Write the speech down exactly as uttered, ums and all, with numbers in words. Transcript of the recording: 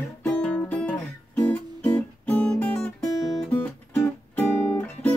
(no speech)